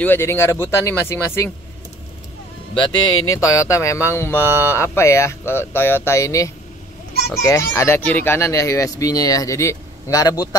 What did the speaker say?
Juga jadi nggak rebutan nih masing-masing. Berarti ini Toyota memang apa ya, Toyota ini. Oke, ada kiri kanan ya USB-nya ya. Jadi nggak rebutan.